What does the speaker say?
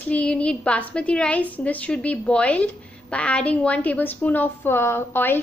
You need basmati rice. This should be boiled by adding 1 tablespoon of oil.